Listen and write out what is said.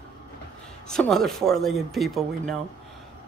Some other four-legged people we know.